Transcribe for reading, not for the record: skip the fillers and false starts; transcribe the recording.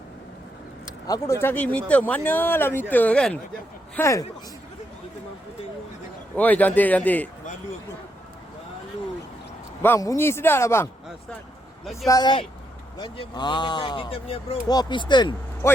Aku duk cari meter, mana lah meter kan? Kan? Oi, cantik cantik. Malu aku. Malu. Bang, bunyi sedap lah bang. Ha, start. Belanja Start, bunyi. Belanja bunyi dekat kita punya bro. Four piston. Oi.